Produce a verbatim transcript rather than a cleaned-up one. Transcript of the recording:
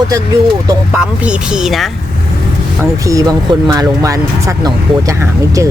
จะอยู่ตรงปั๊มพีทีนะ บางทีบางคนมาโรงพยาบาลสัตว์หนองโพจะหาไม่เจอ